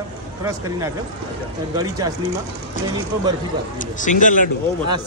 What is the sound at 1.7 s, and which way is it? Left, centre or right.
Speech, centre.